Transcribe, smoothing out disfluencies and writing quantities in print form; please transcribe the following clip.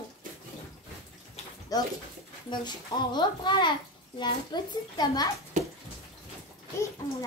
Donc, on reprend la petite tomate et on la